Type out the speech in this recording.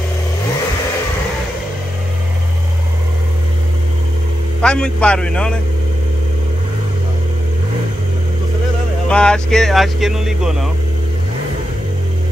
Faz muito barulho não, né? Tô acelerando ela. Mas acho que ele não ligou não.